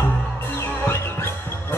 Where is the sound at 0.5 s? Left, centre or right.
Left.